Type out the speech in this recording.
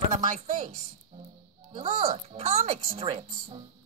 Front of my face. Look, comic strips.